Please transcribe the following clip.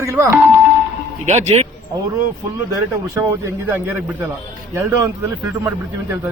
ಇಲ್ವಾ? ಈಗ ಅವರು ಫುಲ್ ಡೈರೆಕ್ಟ್ ವೃಷಭಾವತಿ ಹೆಂಗಿದೆ ಹಂಗೆ ಬಿಡ್ತಿಲ್ಲ. ಎರಡು ಹಂತದಲ್ಲಿ ಫಿಲ್ಟರ್ ಮಾಡಿ ಬಿಡ್ತೀವಿ ಅಂತ ಹೇಳ್ತಾರೆ.